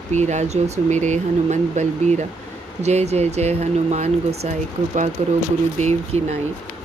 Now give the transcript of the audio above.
पीरा, जो सुमिरे हनुमंत बलबीरा। जय जय जय हनुमान गोसाई, कृपा करो गुरुदेव की नाई।